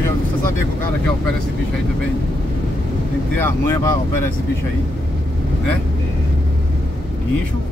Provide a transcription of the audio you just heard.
Você sabia que o cara que opera esse bicho aí também tem que ter as manhas pra operar esse bicho aí, né? Guincho.